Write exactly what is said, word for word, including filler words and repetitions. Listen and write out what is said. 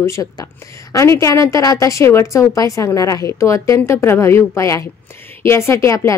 शकता. आणि त्यानंतर आता शेवटचा उपाय सांगणार आहे, तो अत्यंत प्रभावी उपाय आहे. यासाठी आपल्याला.